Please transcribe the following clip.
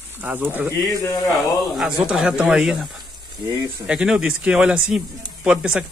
As outras, Aqui, as outras já estão aí, né? Isso. É que nem eu disse, quem olha assim pode pensar que